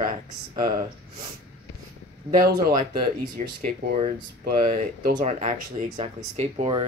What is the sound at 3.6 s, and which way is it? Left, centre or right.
Speech, right.